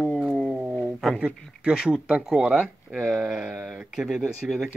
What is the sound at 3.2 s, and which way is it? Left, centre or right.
Speech, centre.